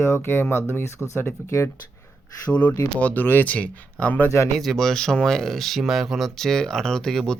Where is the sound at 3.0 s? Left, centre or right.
Centre.